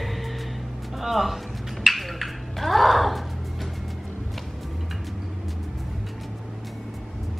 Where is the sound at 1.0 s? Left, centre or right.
Centre.